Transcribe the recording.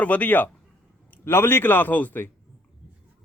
ودھیا lovely cloth house تے۔